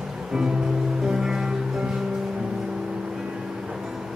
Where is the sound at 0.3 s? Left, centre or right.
Centre.